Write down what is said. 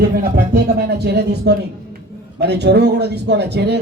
దీని మీద ప్రత్యేకమైన చర్య తీసుకొని మరి చొరవ కూడా తీసుకోవాలి. చర్య.